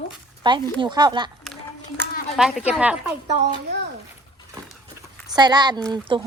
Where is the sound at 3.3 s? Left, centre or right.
Right.